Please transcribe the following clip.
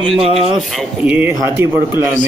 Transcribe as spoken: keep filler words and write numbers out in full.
ये हाथी बड़कुला में।